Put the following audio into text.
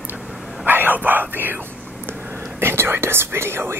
I hope all of you enjoyed this video.